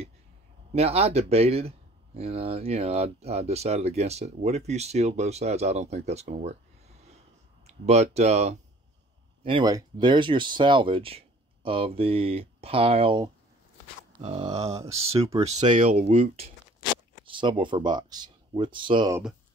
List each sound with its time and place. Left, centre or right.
0.7 s speech: right
7.6 s speech: right